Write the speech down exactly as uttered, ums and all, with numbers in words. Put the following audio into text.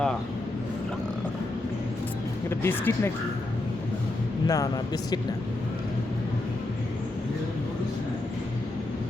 এটা বিস্কিট নাকি? না না, বিস্কিট না।